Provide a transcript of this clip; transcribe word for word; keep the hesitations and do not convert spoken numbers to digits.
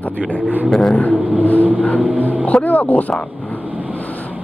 ったっていうね、えー、これは誤算。